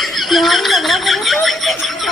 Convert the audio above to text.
यहाँ भी लग रहा है।